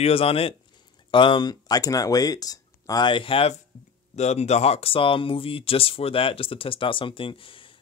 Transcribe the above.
Videos on it. I cannot wait. I have the Hawksaw movie just for that, just to test out something.